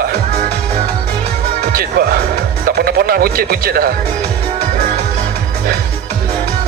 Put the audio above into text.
Buncit, pak. Tak pernah-pernah buncit-buncit dah.